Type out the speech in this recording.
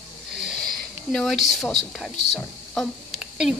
No, I just fall sometimes, sorry. Anyway.